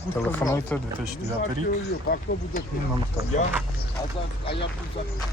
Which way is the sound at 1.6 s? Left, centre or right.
Left.